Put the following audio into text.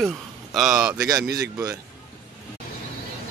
They got music, but.